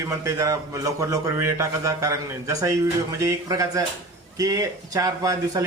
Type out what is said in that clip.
म्हणते जरा लवकर लवकर व्हिडिओ टाका जा, कारण जसाही व्हिडिओ म्हणजे एक प्रकारचा की 4-5 दिवसाला.